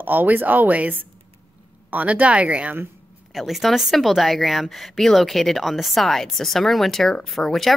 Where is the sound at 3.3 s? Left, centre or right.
Centre.